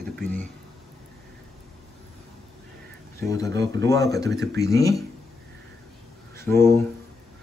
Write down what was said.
Tepi ni. So kalau keluar kat tepi-tepi ni, so.